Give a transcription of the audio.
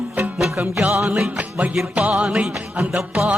முகம் யானை வயிற்பானை அந்த.